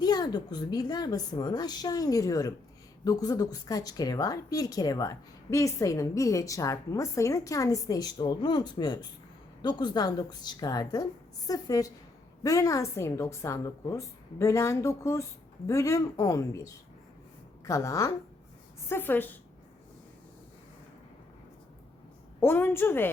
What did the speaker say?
Diğer 9'u birler basamağını aşağı indiriyorum. 9'a 9 kaç kere var? Bir kere var. Bir sayının 1 ile çarpımı sayının kendisine eşit olduğunu unutmuyoruz. 9'dan 9 çıkardım. 0. Bölünen sayım 99. Bölen 9. Bölüm 11. Kalan 0. 10. ve